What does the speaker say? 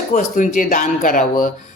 वस्तूंचे दान करावं.